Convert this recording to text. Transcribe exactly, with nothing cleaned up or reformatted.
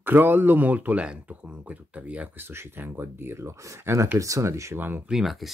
Crollo molto lento comunque, tuttavia, questo ci tengo a dirlo. È una persona, dicevamo prima, che